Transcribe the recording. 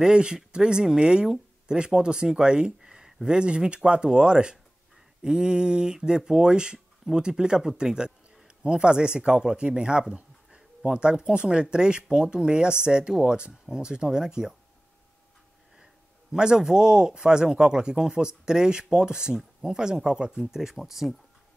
3,5, 3.5 aí, vezes 24 horas e depois multiplica por 30. Vamos fazer esse cálculo aqui bem rápido. Bom, tá consumindo 3.67 watts, como vocês estão vendo aqui, ó. Mas eu vou fazer um cálculo aqui como se fosse 3.5. Vamos fazer um cálculo aqui em 3.5.